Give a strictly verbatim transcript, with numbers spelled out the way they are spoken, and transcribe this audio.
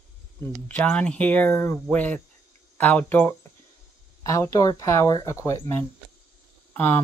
John here with Outdoor Outdoor Power Equipment. Um.